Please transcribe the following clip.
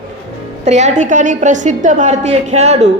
तर या ठिकाणी प्रसिद्ध भारतीय खेळाडू.